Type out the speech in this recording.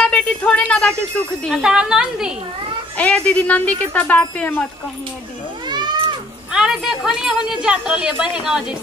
बेटी थोड़े ना बाकी सुख दी। तहार नंदी। ए दीदी, नंदी के त बाते मत कहिए दीदी। अरे देखनी होनी जात रहली बहेंगा जैसे।